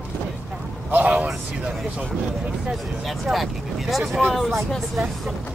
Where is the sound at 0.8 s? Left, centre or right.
Right.